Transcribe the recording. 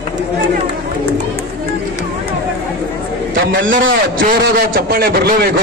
ತಮ್ಮೆಲ್ಲರ ಜೋರಾದ ಚಪ್ಪಾಳೆ ಬರಲೇಬೇಕು.